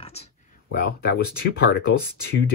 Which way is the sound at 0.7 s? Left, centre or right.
Left.